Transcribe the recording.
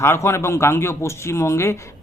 ঝাড়খণ্ড এবং গাঙ্গেয় পশ্চিমবঙ্গে।